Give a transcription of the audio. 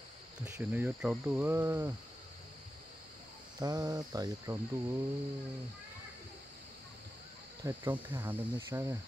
Tam sim no yuav tsaus ntuj, tab tom yuav tsaus ntuj. Thaij roob thaij hav rau nej saib na.